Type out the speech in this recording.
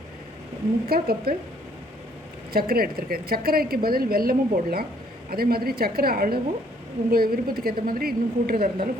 3/4 cup சர்க்கரை எடுத்திருக்கேன். சர்க்கரைக்கு பதில் வெல்லமும் போடலாம். அதே மாதிரி சர்க்கரை அளவும் உங்கள் விருப்பத்துக்கு ஏற்ற மாதிரி இன்னும் கூட்டுறதா இருந்தாலும்.